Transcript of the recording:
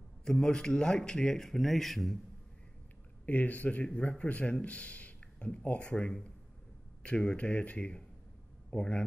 The most likely explanation is that it represents an offering to a deity or an